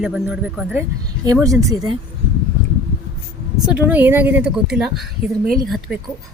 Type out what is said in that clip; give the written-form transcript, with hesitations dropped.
ಬಂದು ನೋಡಬೇಕು ಅಂದರೆ ಎಮರ್ಜೆನ್ಸಿ ಇದೆ. ಸೊ don't ಏನಾಗಿದೆ ಅಂತ ಗೊತ್ತಿಲ್ಲ. ಇದ್ರ ಮೇಲಿಗೆ ಹತ್ತಬೇಕು.